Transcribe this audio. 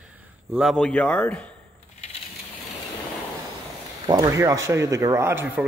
Level yard. While we're here, I'll show you the garage before